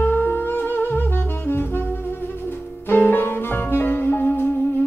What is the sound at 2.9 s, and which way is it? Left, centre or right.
Music, left.